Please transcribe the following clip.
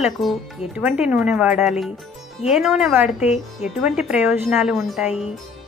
ఎటువంటి నూనె వాడాలి? ఏ నూనె వాడితే ఎటువంటి ప్రయోజనాలు ఉంటాయి?